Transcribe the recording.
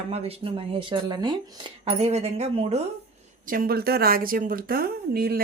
బ్రహ్మ విష్ణు మహేశ్వరులని. అదేవిధంగా 3 చెంబులతో, రాగి చెంబులతో నీళ్ళు.